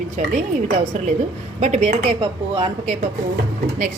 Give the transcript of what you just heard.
ఇవి అవసరం లేదు. బట్ బీరకాయ పప్పు, ఆనపకాయ పప్పు, నెక్స్ట్.